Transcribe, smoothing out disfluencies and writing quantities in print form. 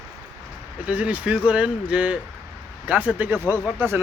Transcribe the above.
একটা জিনিস ফিল করেন যে গাছের থেকে ফল পড়তেছে না।